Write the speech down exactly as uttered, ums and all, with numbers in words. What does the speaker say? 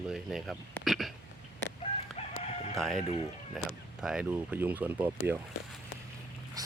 เลยนะครับ ผมถ่ายให้ดูนะครับ ถ่ายให้ดูพยุงสวนปอเปียว